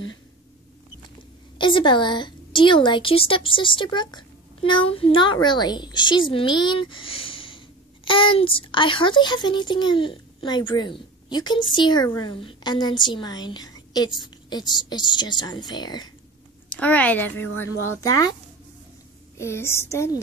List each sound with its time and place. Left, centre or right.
1.6 s a woman's voice: centre
16.6 s a woman's voice: centre
19.3 s a woman's voice: centre